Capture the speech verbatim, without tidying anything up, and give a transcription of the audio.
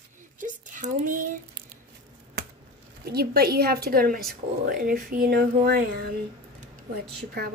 Just tell me. You, but you have to go to my school, and if you know who I am, which you probably